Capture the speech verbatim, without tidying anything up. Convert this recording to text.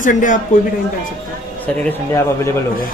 Sunday आप कोई भी टाइम पे आ सकते हैं। सैटरडे संडे आप अवेलेबल हो गए।